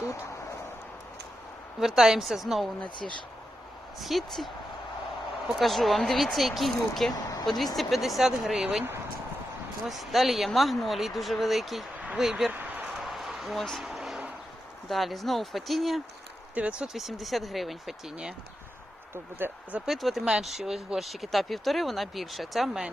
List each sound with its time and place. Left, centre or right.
2.0 s speech: centre
4.0 s speech: centre
7.1 s a sound: left
7.4 s speech: centre
9.8 s speech: centre
12.5 s a sound: centre
13.0 s a sound: centre
14.8 s speech: centre
16.6 s speech: centre
19.4 s speech: right
19.9 s speech: centre